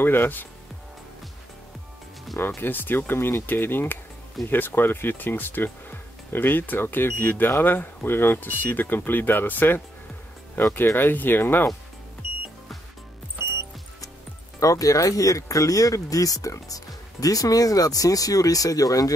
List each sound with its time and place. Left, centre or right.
0.0 s speech: left
2.3 s speech: left
14.6 s speech: left
16.6 s speech: left